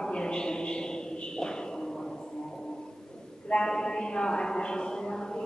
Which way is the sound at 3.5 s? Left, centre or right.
Left.